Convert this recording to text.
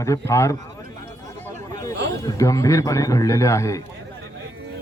फार गंभीरपणे घडलेले आहे.